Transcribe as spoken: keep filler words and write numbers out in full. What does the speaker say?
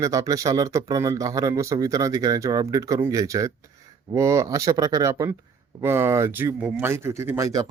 आपल्या शालार्थ प्रणालीत आहरण व संवितरण अधिकाऱ्यांच्यावर अपडेट करून घ्यायचे आहेत व अशा प्रकारे आपण जी माहिती होती ती माहिती आपण.